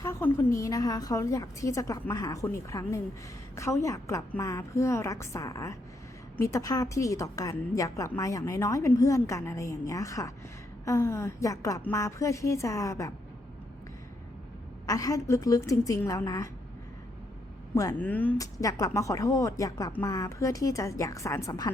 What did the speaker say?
ถ้าคนคนนี้นะคะเขาอยากที่จะกลับมาหาคุณอีกครั้งหนึ่งเขาอยากกลับมาเพื่อรักษา มิตรภาพที่ดีต่อกัน อยากกลับมาอย่างน้อยๆเป็นเพื่อนกันอะไรอย่างเงี้ยค่ะ อยากกลับมาเพื่อที่จะแบบ อะถ้าลึกๆจริง ๆ แล้วนะ เหมือนอยากกลับมาขอโทษ อยากกลับมาเพื่อที่จะอยากสานสัมพันธ์